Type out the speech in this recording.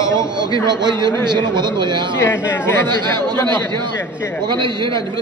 我跟你说，我已经履行了我的诺言。谢谢谢谢谢谢。我刚才已经让你们的。